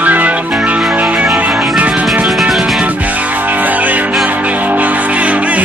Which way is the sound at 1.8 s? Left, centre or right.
Right.